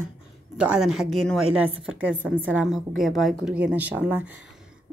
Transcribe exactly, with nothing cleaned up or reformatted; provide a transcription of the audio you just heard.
Ducadan xaggeena waa Ilaahay safarkeeda salaam ha ku geeya abaayo gurigeeda, insha Allah.